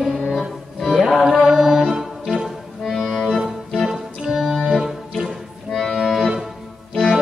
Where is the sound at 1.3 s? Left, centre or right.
Centre.